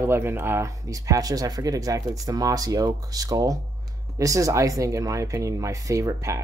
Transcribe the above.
11, these patches, I forget exactly, it's the Mossy Oak Skull. This is, I think, in my opinion, my favorite patch.